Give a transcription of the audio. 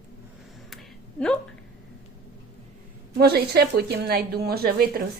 Ну, може, і ще потім знайду, може, витру.